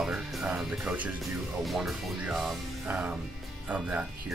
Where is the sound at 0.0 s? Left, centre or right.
Centre.